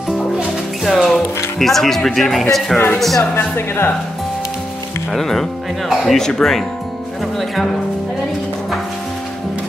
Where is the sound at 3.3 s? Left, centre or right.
Left.